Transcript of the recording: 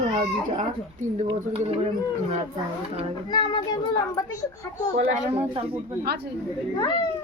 আর 3টে বছর গেলে পরে আমি তার আগে। না, আমাকে একটু লম্বা থেকে খাটো। আছে।